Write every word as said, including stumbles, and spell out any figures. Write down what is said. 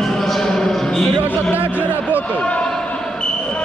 Сережа также работает.